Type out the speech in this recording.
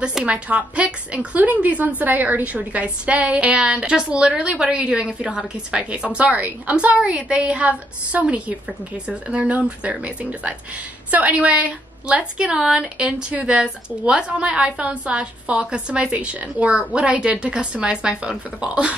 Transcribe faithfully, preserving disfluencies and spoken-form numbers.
To see my top picks, including these ones that I already showed you guys today. And just literally, what are you doing if you don't have a Casetify case? I'm sorry. I'm sorry. They have so many cute freaking cases and they're known for their amazing designs. So anyway, let's get on into this what's on my iPhone slash fall customization, or what I did to customize my phone for the fall.